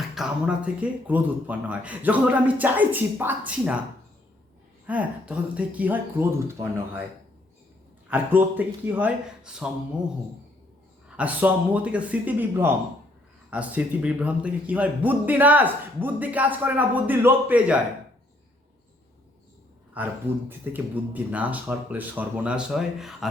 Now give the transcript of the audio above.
কামনা থেকে ক্রোধ উৎপন্ন হয়। যখন ওটা আমি চাইছি পাচ্ছি না, হ্যাঁ, তখন থেকে কি হয়? ক্রোধ উৎপন্ন হয়। আর ক্রোধ থেকে কি হয়? সম্মোহ। আর সম্মোহ থেকে স্মৃতি বিভ্রম। আর স্মৃতি বিভ্রম থেকে কি হয়? বুদ্ধিনাশ। বুদ্ধি কাজ করে না, বুদ্ধি লোপ পেয়ে যায়। আর বুদ্ধি থেকে বুদ্ধি নাশ হওয়ার ফলে সর্বনাশ হয়। আর